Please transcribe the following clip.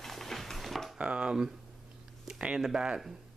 And the bat.